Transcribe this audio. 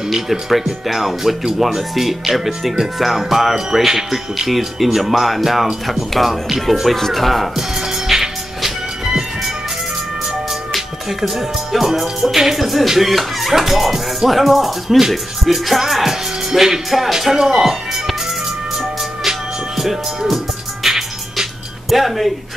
Need to break it down. What you wanna see, everything can sound vibration, frequencies in your mind. Now I'm talking about people wasting time. What the heck is this? Yo, man, what the heck is this, dude? You turn it off, man. What? Turn it off. It's music. You're trash, man. You're trash. Turn it off. Oh, shit. Yeah, man, you